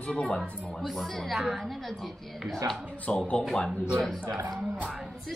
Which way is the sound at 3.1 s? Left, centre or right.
Left.